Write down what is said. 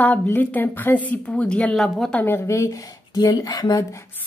ب les thèmes principaux ديال La Boîte à merveilles ديال أحمد.